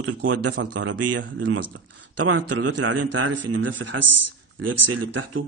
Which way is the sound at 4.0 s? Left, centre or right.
Right.